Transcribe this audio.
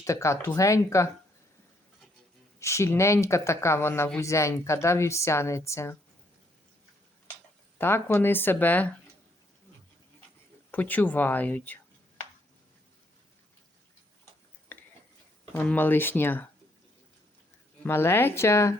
Така тугенька, щільненька така вона вузенька, да, вівсяниця. Так вони себе почувають. Вон малишня. Малеча.